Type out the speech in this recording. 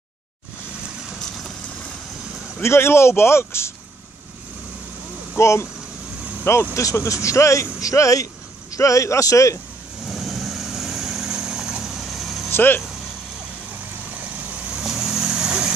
Have you got your low box? Go on. No, this one, this straight, straight, straight, that's it. Sit.